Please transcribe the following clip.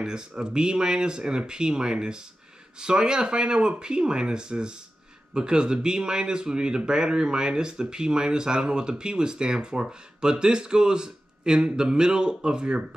A B minus and a P minus. So I got to find out what P minus is, because the B minus would be the battery minus, the P minus, I don't know what the P would stand for, but this goes in the middle of your